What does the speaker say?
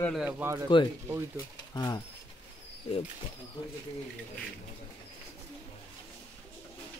কই? ওই তো। হ্যাঁ।